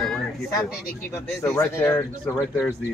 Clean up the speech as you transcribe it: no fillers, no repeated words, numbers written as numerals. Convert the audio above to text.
We're gonna keep Something to keep them busy. So right there is the.